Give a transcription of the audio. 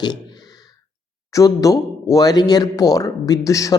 14, ওয়্যারিংয়ের পর বিদ্যুৎ।